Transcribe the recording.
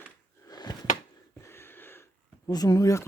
Uzunluğu yaklaşık.